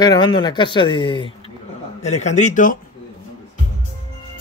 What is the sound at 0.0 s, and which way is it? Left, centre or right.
Speech, centre.